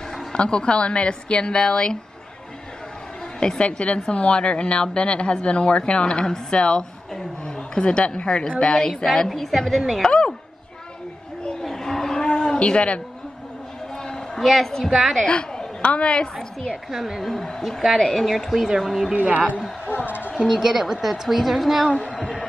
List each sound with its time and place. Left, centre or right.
0.3 s a woman's voice: centre
3.3 s a woman's voice: centre
10.0 s a woman's voice: centre
11.6 s a sound: centre
12.3 s a sound: centre
14.0 s a sound: centre
14.4 s a woman's voice: centre
15.2 s a woman's voice: left
16.9 s a woman's voice: centre
19.1 s a woman's voice: right
19.9 s a woman's voice: left
20.4 s a woman's voice: centre
21.9 s a woman's voice: centre